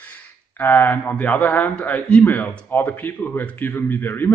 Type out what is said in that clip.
And on the other hand, I emailed all the people who had given me their email